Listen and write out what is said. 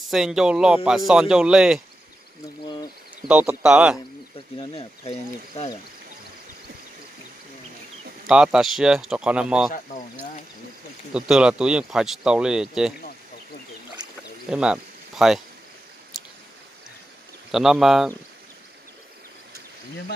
Sen dâu lo bà son dâu lê đâu tạt ta cá ta xia cho con em mò từ từ là túi những phải tàu lên chứ thế mà phải cho nó mà.